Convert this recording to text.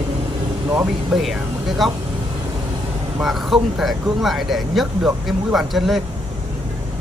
Nó bị bẻ một cái góc mà không thể cưỡng lại để nhấc được cái mũi bàn chân lên.